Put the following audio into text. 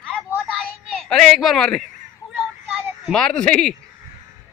अरे बहुत आएंगे। अरे एक बार मार दे, मार तो सही।